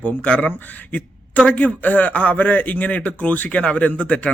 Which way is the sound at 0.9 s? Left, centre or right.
Left.